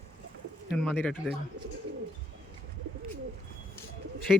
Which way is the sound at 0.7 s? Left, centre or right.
Centre.